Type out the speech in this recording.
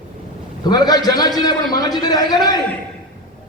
तुम्हाला काय जनाची नाही, पण मनाची तरी आहे का नाही?